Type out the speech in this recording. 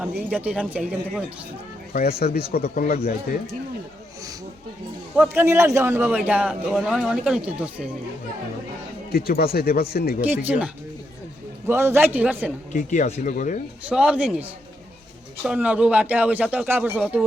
এইটা তো রামছি, এইটা তো পরে। ফায়ার সার্ভিস কতক্ষণ লাগছে আইতে? কতখানি লাগছে মানে বাবা, এটা অনেকখানি তো ধরছে। কিচ্ছু বাঁচাইতে পারছেন নি ঘর থেকে? কিচ্ছু না, ঘর যাইতেই পারছে না। কি কি আসিল ঘরে? সব জিনিস, স্বর্ণ, রূপা, টাকা পয়সা, তো কাপড় চোপড় তো।